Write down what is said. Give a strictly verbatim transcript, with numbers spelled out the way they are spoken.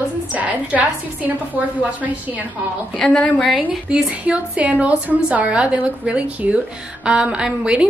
Instead. Dress, you've seen it before if you watch my Shein haul. And then I'm wearing these heeled sandals from Zara. They look really cute. Um, I'm waiting